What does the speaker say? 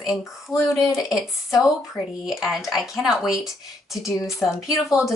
Included. It's so pretty and I cannot wait to do some beautiful